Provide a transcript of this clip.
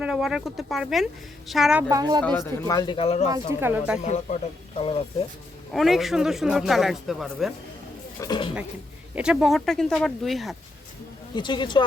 আপনারা অর্ডার করতে পারবেন সারা বাংলাদেশ থেকে। Multi colour. Multi colour দেখেন। কয়টা কালার আছে, অনেক সুন্দর সুন্দর কালার। বুঝতে পারবেন। দেখেন, এটা বহরটা কিন্তু আবার দুই হাত। কিছু কিছু।